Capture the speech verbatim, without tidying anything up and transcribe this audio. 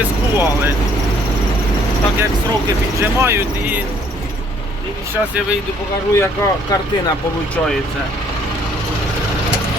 Дискували. Так як сроки піджимають, і, і зараз я вийду, покажу, яка картина виходить.